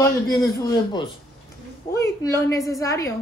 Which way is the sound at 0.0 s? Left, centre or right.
Centre.